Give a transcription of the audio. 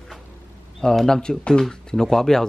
5 triệu tư thì nó quá bèo.